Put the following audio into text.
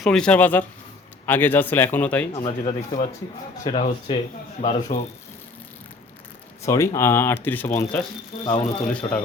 সরিষার বাজার আগে যা ছিল এখনও তাই। আমরা যেটা দেখতে পাচ্ছি সেটা হচ্ছে 1200, সরি, 3850 বা 3900 টাকা।